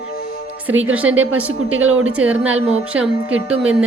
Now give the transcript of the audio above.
ശ്രീകൃഷ്ണന്റെ പശുക്കുട്ടികളോട് ചേർന്നാൽ മോക്ഷം കിട്ടുമെന്ന്.